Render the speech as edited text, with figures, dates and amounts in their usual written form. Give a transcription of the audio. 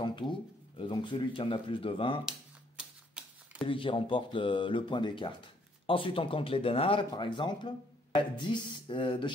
En tout, donc celui qui en a plus de 20, c'est lui qui remporte le point des cartes. Ensuite, on compte les denars, par exemple. 10 de